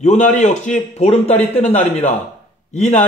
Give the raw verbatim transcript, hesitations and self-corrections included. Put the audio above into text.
요 날이 역시 보름달이 뜨는 날입니다. 이 날.